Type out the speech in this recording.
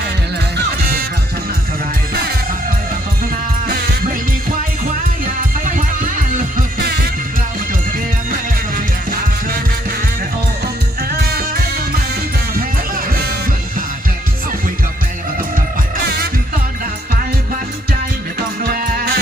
เลยพวกเราชำนาญเท่าไรบางไกลบางกอกนาไม่มีควายควายอย่าไปควายมันเลย เรามาจดทะเบียนไม่ต้องเสียสามเชิญแต่โอ้โอ้เอ้ยน้ำมันที่จะมาแพง มันขาดแรงเอาคุยกับแฟนแล้วก็ต้องดับไฟถึงตอนดับไฟขวัญใจไม่ต้องระแวง